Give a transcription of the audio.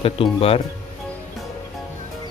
Ketumbar.